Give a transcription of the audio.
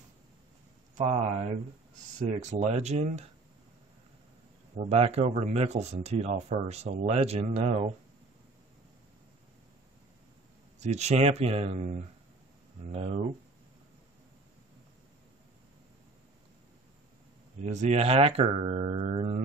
5, 6. Legend. We're back over to Mickelson, teed off first. So legend, no. Is he a champion? No. Is he a hacker?